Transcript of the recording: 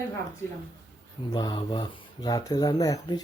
ভাবছিলাম। বাবা, রাতের রান্না এখনই।